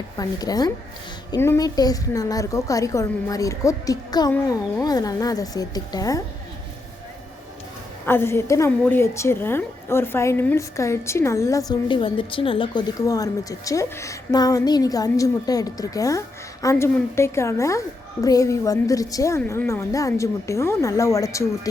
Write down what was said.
பண்ணிக்கிறேன். இன்னுமே டேஸ்ட் நல்லாயிருக்கும், கறி குழம்பு மாதிரி இருக்கும், திக்காகவும் ஆகும். அதனால நான் அதை சேர்த்துக்கிட்டேன். அதை சேர்த்து நான் மூடி வச்சிடுறேன். ஒரு 5 நிமிட்ஸ் கழித்து நல்லா சுண்டி வந்துடுச்சு, நல்லா கொதிக்கவும் ஆரம்பிச்சிச்சு. நான் வந்து இன்றைக்கி 5 முட்டை எடுத்திருக்கேன். 5 முட்டைக்கான கிரேவி வந்துருச்சு. அதனால நான் வந்து 5 முட்டையும் நல்லா உடச்சி ஊற்றி.